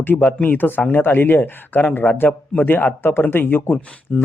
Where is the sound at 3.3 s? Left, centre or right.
Left.